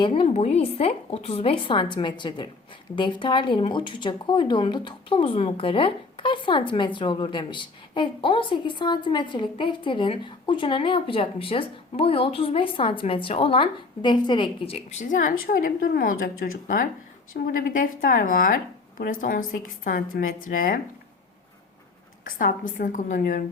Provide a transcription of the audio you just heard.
Diğerinin boyu ise 35 santimetredir. Defterlerimi uç uca koyduğumda toplam uzunlukları kaç santimetre olur demiş. Evet, 18 santimetrelik defterin ucuna ne yapacakmışız? Boyu 35 santimetre olan defter ekleyecekmişiz. Yani şöyle bir durum olacak çocuklar. Şimdi burada bir defter var. Burası 18 santimetre. Kısaltmasını kullanıyorum.